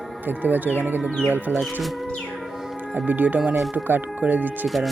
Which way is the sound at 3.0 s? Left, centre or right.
Right.